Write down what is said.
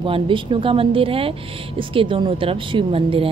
भगवान विष्णु का मंदिर है, इसके दोनों तरफ शिव मंदिर है।